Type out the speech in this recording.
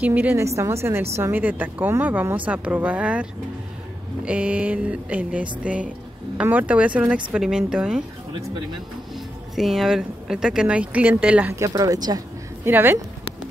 Aquí miren, estamos en el Swami de Tacoma. Vamos a probar el este. Amor, te voy a hacer un experimento, ¿eh? ¿Un experimento? Sí, a ver, ahorita que no hay clientela, hay que aprovechar. Mira, ¿ven?